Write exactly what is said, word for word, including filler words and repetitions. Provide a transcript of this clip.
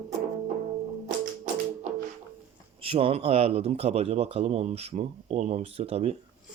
Şu an ayarladım kabaca, bakalım olmuş mu? Olmamışsa tabi.